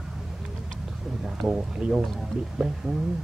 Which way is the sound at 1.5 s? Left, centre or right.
Centre.